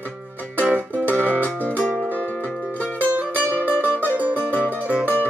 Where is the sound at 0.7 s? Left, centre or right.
Right.